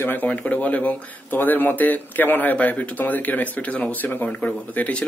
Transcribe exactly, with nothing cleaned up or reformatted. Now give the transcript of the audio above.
আমায় কমেন্ট করে বলো, এবং তোমাদের মতে কেমন হয় বায়োপিকটা, তোমাদের কিরকম এক্সপেকটেশন অবশ্যই আমায় কমেন্ট করে বলো। তো এটাই ছিল।